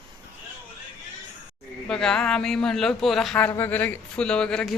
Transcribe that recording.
बघा, आम्ही म्हणलं पोरं हार वगैरे, फुलं वगैरे घेऊन.